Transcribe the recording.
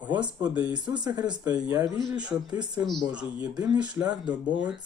Господи Ісусе Христе, я вірю, що Ти Син Божий, єдиний шлях до Бога.